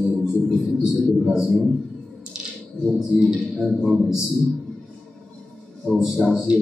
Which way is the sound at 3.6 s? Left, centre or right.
Centre.